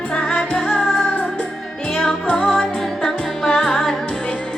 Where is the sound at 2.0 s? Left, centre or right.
Centre.